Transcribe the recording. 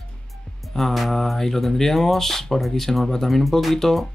Ahí lo tendríamos. Por aquí se nos va también un poquito.